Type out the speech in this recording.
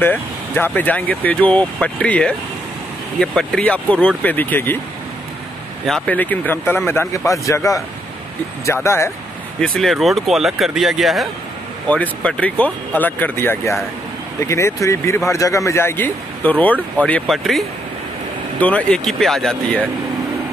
है जहाँ पे जाएंगे तो ये जो पटरी है, ये पटरी आपको रोड पे दिखेगी यहाँ पे। लेकिन धर्मतला मैदान के पास जगह ज़्यादा है, इसलिए रोड को अलग कर दिया गया है और इस पटरी को अलग कर दिया गया है। लेकिन ये थोड़ी भीड़ भाड़ जगह में जाएगी तो रोड और ये पटरी दोनों एक ही पे आ जाती है।